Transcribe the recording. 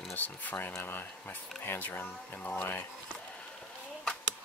This in frame, am I? My hands are in the way.